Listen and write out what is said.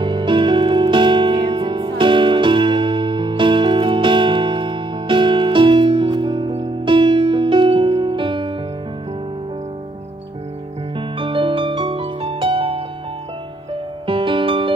Hands inside the right foot.